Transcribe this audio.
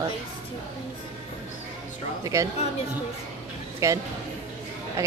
Is it good? Yes, please. It's good? Okay.